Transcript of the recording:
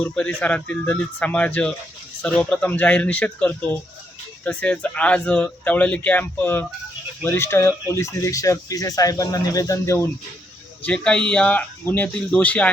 परिसरातील दलित समाज सर्वप्रथम जाहीर निषेध करतो. तसेच आज देवळाली कॅम्प वरिष्ठ पोलीस निरीक्षक पिसे साहेबांना निवेदन देऊन जे काही या गुन्ह्यातील दोषी आहेत.